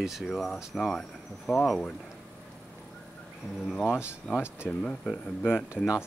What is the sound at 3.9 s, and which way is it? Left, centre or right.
Speech, left.